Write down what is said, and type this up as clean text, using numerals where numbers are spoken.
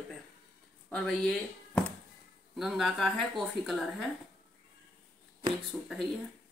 और भाई ये गंगा का है, कॉफी कलर है, एक सूट है ये।